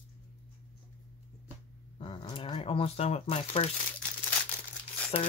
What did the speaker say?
All right, almost done with my first third.